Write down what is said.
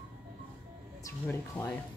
It's really quiet.